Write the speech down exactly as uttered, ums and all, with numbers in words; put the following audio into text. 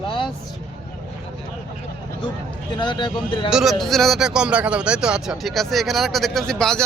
Last দু তিন হাজার টাকা কম দিলে। দু দু তিন হাজার টাকা কম রাখা যাবে, তাই তো? আচ্ছা, ঠিক আছে। এখানে আরেকটা দেখতে পাচ্ছি বাজার।